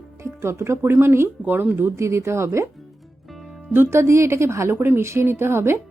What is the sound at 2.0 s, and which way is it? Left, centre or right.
Speech, right.